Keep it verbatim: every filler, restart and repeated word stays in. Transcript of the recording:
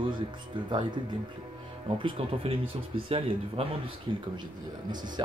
Et plus de variété de gameplay. En plus, quand on fait les missions spéciales, il y a du, vraiment du skill, comme j'ai dit, euh, nécessaire.